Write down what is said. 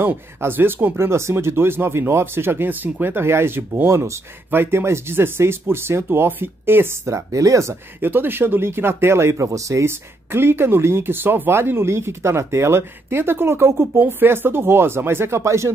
Às vezes comprando acima de 299, você já ganha R$ 50 de bônus, vai ter mais 16% off extra, beleza? Eu tô deixando o link na tela aí pra vocês, clica no link, só vale no link que tá na tela, tenta colocar o cupom Festa do Rosa, mas é capaz de